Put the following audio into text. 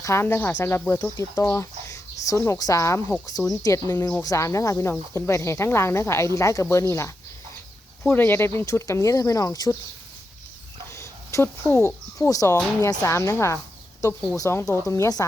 คามนะคะสำหรับเบอร์โทรติดต่อ 0636071163นะคะพี่น้องขึ้นไปให้ทั้งล่างนะคะ ID ไลน์กับเบอร์นี้ล่ะ ผู้ใดอยากได้เป็นชุดกับมีเด้อพี่น้องชุดผู้สองเมียสามนะคะตัวผู้สองตัวตัวเมียสาม